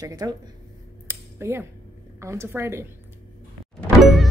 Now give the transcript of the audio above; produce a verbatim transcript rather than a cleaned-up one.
Check it out. But yeah, on to Friday.